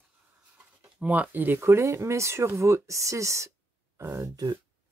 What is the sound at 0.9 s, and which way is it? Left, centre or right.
Speech, centre.